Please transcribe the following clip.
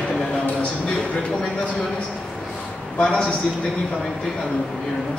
La elaboración de recomendaciones para asistir técnicamente a los gobiernos.